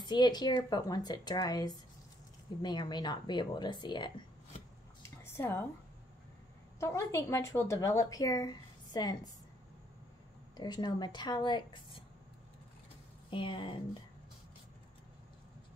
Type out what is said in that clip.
See it here, but once it dries, you may or may not be able to see it. So, don't really think much will develop here since there's no metallics and